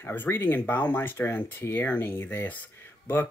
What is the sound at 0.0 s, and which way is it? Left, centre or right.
Speech, left.